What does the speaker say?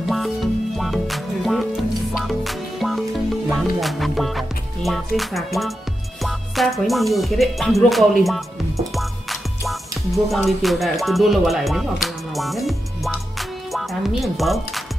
यहाँ चाहिँ सागमा, साग होइन यो के अरे ब्रोकाउली, ब्रोकाउली त्यो एउटा त्यो डोलोवाला होइन कि अर्को लामो हुन्छ नि, दामी हुन्छ हौ।